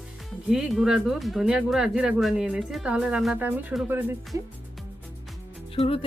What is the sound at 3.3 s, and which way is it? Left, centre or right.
Speech, right.